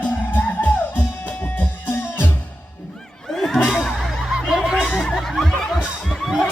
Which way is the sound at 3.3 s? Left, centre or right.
Centre.